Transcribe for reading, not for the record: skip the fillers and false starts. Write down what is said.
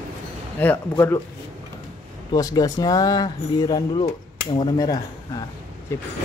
Ayo buka dulu. Tuas gasnya di run dulu yang warna merah. Nah, sip.